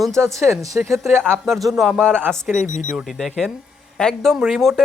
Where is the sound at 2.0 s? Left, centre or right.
Right.